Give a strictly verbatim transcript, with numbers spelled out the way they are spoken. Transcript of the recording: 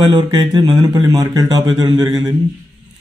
రూపాయల వరకు అయితే మదనపల్లి మార్కెట్ టాప్ అయితే జరిగింది.